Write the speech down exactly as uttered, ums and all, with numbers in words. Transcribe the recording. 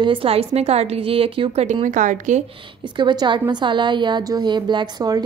जो है स्लाइस में काट लीजिए या क्यूब कटिंग में काट के इसके ऊपर चाट मसाला या जो है ब्लैक सॉल्ट।